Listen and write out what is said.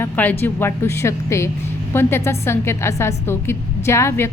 काळजी वाटू शकते, पण त्याचा संकेत असा असतो की ज्या व्यक्ती.